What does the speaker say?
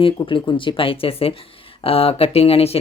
कुठली कुंची पाहायची असेल, कटिंग आणि.